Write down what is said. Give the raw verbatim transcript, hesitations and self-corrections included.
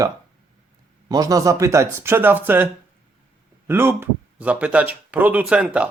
Można zapytać sprzedawcę lub zapytać producenta.